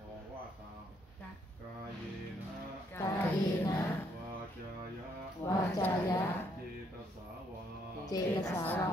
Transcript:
ว่าตาม Kāyena. Kāyena. Vācāya. Vācāya. Cetasā vā. Cetasā.